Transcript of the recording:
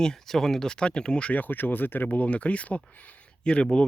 Цього недостатньо, тому що я хочу возити риболовне крісло і риболовні.